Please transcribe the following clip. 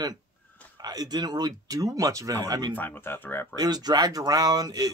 It didn't really do much of it. I mean, fine without the wraparound. It was dragged around.